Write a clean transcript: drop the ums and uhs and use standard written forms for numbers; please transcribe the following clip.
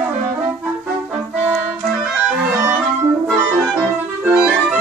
(no speech)